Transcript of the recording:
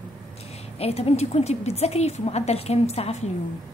طب انت كنت بتذاكري في معدل كام ساعة في اليوم؟